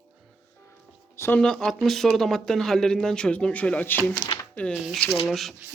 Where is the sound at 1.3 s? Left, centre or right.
Centre.